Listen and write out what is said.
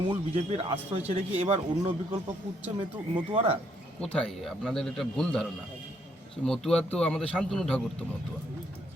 তৃণমূল বিজেপির আশ্রয় ছেড়ে কি এবার অন্য বিকল্প খুঁজছে মতুয়ারা? কোথায়? আপনাদের এটা ভুল ধারণা। সে মতুয়া তো আমাদের শান্তনু ঠাকুর তো মতুয়া।